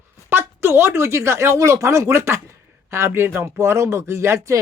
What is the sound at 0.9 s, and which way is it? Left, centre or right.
Speech, right.